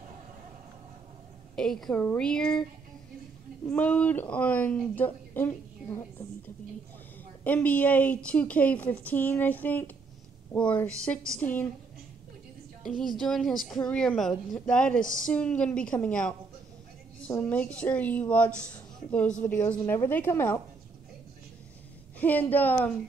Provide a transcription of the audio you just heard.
A career mode on WWE, NBA 2K15, I think, or 16, and he's doing his career mode. That is soon going to be coming out. So make sure you watch those videos whenever they come out. And